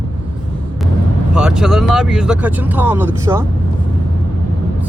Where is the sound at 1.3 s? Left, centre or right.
Centre.